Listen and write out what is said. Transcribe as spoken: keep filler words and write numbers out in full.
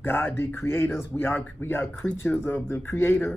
God did create us. We are, we are creatures of the Creator.